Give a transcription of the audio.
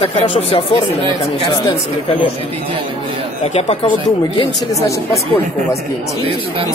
Так хорошо все оформлено, конечно, стенд великолепно. Так, я пока вот думаю, гентели, значит, поскольку у вас гентели?